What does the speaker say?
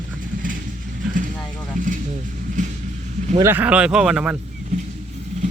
ง่ายกว่ากัน มื้อละ500พ่อวันน้ำมัน